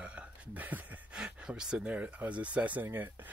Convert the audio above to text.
We're sitting there, I was assessing it.